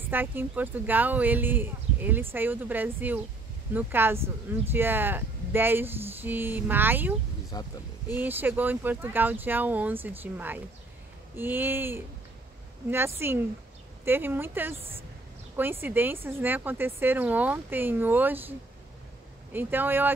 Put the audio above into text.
Está aqui em Portugal, ele saiu do Brasil, no caso, no dia 10 de maio. Exatamente. E chegou em Portugal dia 11 de maio. E, assim, teve muitas coincidências, né? Aconteceram ontem, hoje. Então eu